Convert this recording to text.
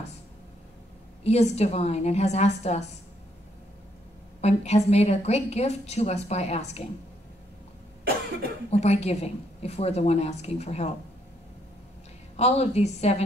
Is divine and has asked us, has made a great gift to us by asking, or by giving, if we're the one asking for help. All of these seven